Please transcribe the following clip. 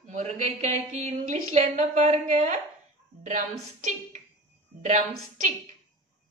முருங்கைக்காய்க்கு இங்கிலீஷ்ல என்ன பாருங்க? Drumstick, drumstick.